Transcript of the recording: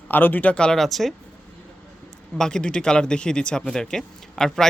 আরও দুইটা কালার আছে, বাকি দুইটি কালার দেখিয়ে দিচ্ছি আপনাদেরকে। আর প্রাইস।